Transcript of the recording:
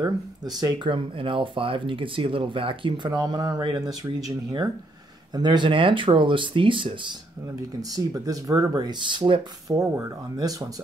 The sacrum and L5, and you can see a little vacuum phenomenon right in this region here. And there's an anterolisthesis. I don't know if you can see, but this vertebrae slipped forward on this one. So